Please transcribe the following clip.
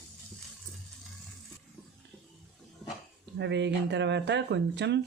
వేగిన తర్వాత కొంచెం.